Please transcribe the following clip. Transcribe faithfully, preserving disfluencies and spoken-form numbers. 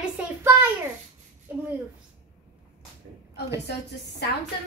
I say fire, it moves. Okay, so it's a sound.